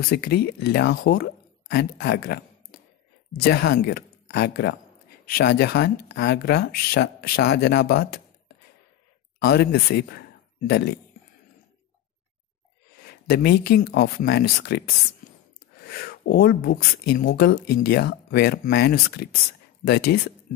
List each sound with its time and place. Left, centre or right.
0.1 s speech: left
13.3 s speech: left